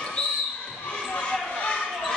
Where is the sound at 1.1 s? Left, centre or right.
Left.